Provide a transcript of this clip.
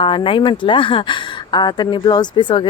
नाही म्हटलं. त्यांनी ब्लाऊज पीस वगैरे.